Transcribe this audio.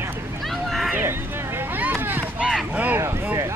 Sit. No, sit.